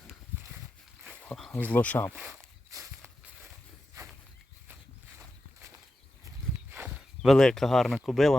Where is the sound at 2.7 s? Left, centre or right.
Right.